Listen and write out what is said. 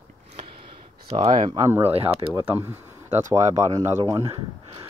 So I'm really happy with them. That's why I bought another one.